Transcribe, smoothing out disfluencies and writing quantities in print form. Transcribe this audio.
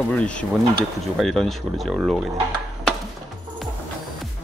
W25는 이제 구조가 이런 식으로 이제 올라오게 됩니다.